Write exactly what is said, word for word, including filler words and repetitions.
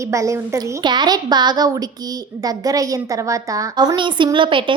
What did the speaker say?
భలే ఉంటది. క్యారెట్ బాగా ఉడికి దగ్గర అయిన తర్వాత స్టవ్ని సిమ్ లో పెట్టే.